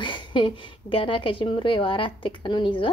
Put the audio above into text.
ገና ከጅምሮ 4 ቀኑን ይዟል።